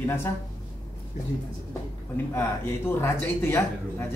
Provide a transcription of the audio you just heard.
Binasa? Yaitu raja itu ya, raja.